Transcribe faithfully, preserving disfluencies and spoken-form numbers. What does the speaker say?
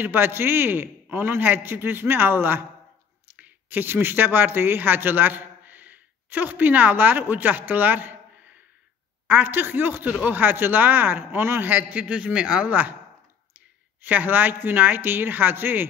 Bacı, onun həcci düzmü Allah? Keçmişdə vardı hacılar. Çox binalar ucatdılar. Artıq yoxdur o hacılar, onun həcci düzmü Allah? Şəhlay Günay deyir hacı.